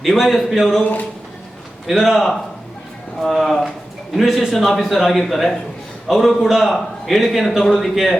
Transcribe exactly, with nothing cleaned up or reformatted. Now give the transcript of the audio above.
DYSP ಅವರು ಇದರ investigation officer ಆಗಿರ್ತಾರೆ. ಅವರು ಕೂಡ ಹೇಳಿಕೆಯನ್ನು ತಗೊಳ್ಳೋದಕ್ಕೆ.